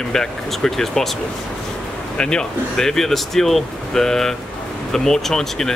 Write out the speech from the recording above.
Back as quickly as possible. And yeah, the heavier the steel, the more chance you're going to